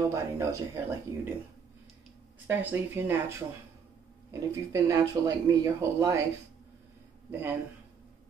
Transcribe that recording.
Nobody knows your hair like you do, especially if you're natural. And if you've been natural like me your whole life, then